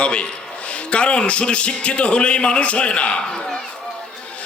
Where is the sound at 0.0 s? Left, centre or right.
Left.